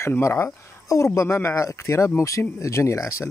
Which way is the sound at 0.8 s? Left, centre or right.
Left.